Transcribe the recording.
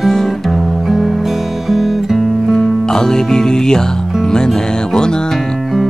Але вірю я, мене вона.